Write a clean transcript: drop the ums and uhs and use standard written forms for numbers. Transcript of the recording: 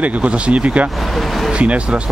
Che cosa significa finestra.